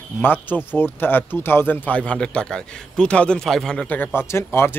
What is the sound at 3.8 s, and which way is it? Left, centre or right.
Speech, left.